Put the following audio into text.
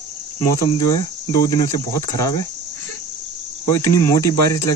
मौसम जो है 2 दिनों से बहुत ख़राब है और इतनी मोटी बारिश लग।